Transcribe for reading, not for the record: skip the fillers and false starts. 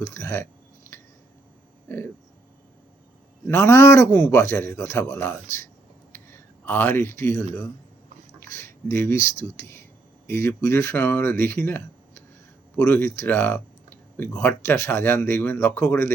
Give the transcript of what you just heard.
করতে হয়, নানা রকম উপাচারের কথা বলা আছে। আর একটি হলো দেবী স্তুতি। এই যে পুজোর সময় আমরা দেখি না, পুরোহিতরা ওই ঘরটা সাজান, দেখবেন, লক্ষ্য করে।